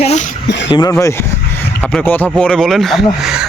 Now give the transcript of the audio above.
ইমরান ভাই, আপনি কথা পরে বলেন।